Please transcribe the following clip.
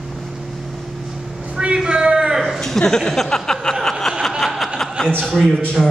Freebird! It's free of charge.